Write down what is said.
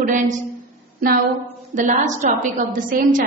Students, now the last topic of the same chapter.